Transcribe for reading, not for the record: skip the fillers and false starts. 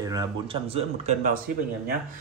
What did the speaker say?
Là 450 một cân bao ship anh em nhé.